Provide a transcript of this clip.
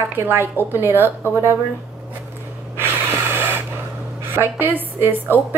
I can like open it up or whatever. Like this is open.